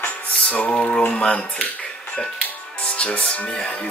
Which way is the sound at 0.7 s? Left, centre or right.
Centre.